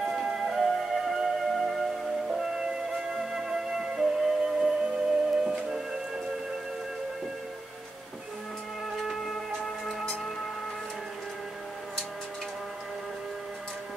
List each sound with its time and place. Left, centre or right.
0.0 s music: centre
8.9 s music: centre